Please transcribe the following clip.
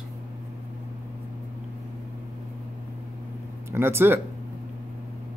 And that's it.